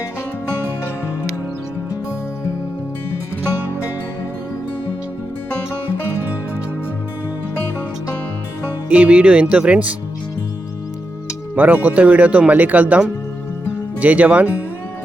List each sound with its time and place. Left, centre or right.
8.9 s speech: centre
11.5 s speech: centre